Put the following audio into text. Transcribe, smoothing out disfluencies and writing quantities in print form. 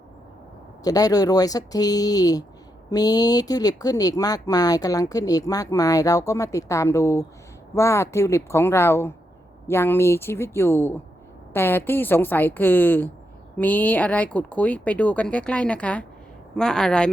จะได้รวยๆสักที มีทิวลิปขึ้นอีกมากมายกำลังขึ้นอีกมากมาย เราก็มาติดตามดูว่าทิวลิปของเรายังมีชีวิตอยู่ แต่ที่สงสัยคือ มีอะไรขุดคุ้ยไปดูกันใกล้ๆนะคะ ว่าอะไร